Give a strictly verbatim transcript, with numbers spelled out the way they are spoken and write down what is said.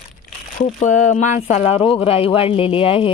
खूप अ, माणसाला रोगराई वाढलेली आहे.